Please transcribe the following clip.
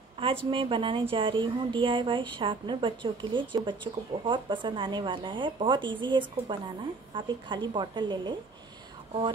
आज मैं बनाने जा रही हूँ DIY sharpener बच्चों के लिए, जो बच्चों को बहुत पसंद आने वाला है। बहुत इजी है इसको बनाना। आप एक खाली बॉटल ले लें और